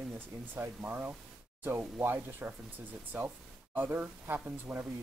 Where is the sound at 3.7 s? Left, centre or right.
Right.